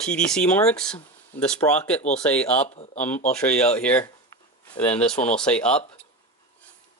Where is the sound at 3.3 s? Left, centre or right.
Centre.